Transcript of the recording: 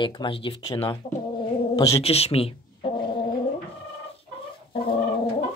Jak masz, dziewczyno? Pożyczysz mi?